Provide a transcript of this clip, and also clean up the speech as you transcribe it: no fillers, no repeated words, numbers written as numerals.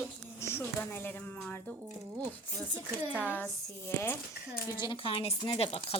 Şurada nelerim vardı? Uf, burası kırtasiye. Gülce'nin karnesine de bakalım.